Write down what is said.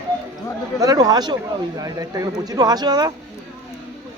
দাদা একটু হাসো, ওই লাইটটা এখানে পড়ছে, একটু হাসো দাদা।